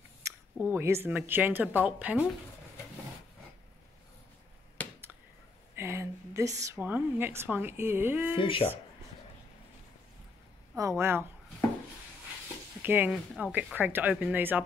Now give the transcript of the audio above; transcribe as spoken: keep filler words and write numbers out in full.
Oh, here's the magenta bolt panel. And this one, next one is... Fuchsia. Oh, wow. Again, I'll get Craig to open these up.